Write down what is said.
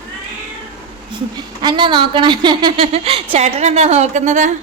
എന്നാ നോക്കണേ ചേട്ടൻ? എന്താ നോക്കുന്നത്?